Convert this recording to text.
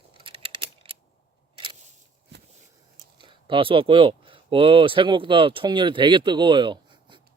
다 쏘았고요. 생각보다 총열이 되게 뜨거워요.